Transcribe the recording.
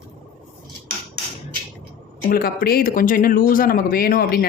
உங்களுக்கு அப்படியே இது கொஞ்சம் இன்னும் லூஸாக நமக்கு வேணும் அப்படின்னு.